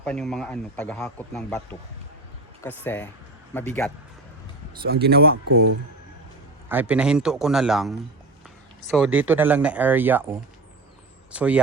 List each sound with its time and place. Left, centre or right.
0.0 s a man's voice: centre
2.6 s a man's voice: centre
4.8 s speech: right
5.5 s speech: right
6.7 s a man's voice: centre
11.3 s a man's voice: centre